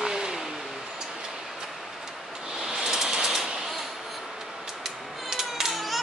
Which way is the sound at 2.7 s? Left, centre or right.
Centre.